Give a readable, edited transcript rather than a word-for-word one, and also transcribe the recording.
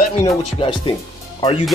Let me know what you guys think. Are you